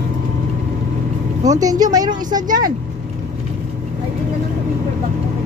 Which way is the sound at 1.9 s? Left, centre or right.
Centre.